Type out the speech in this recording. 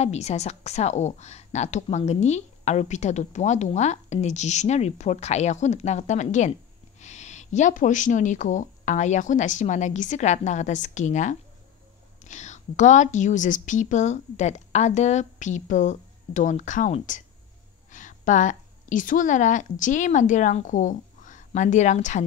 Bi·sa saksao na·tok manggni aro pita dotbonga donga ine Jisuna report ka·eako nikna gita man·gen. Ia portion-oniko anga iako na·simangna gisik ra·atna gita sikenga. God uses people that other people don't count. Ba Isolara je manderangko manderang